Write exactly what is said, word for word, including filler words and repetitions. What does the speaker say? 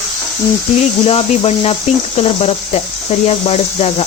ತಿಳಿ ಗುಲಾಬಿ ಬಣ್ಣ, ಪಿಂಕ್ ಕಲರ್ ಬರುತ್ತೆ ಸರಿಯಾಗಿ ಬಾಡಿಸಿದಾಗ.